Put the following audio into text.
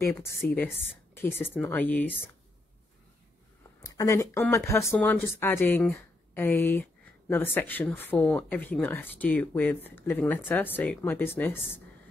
Be able to see this key system that I use. And then on my personal one, I'm just adding another section for everything that I have to do with Living Letter, so my business.